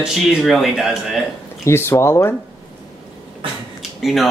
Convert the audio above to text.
The cheese really does it. You swallowing? You know.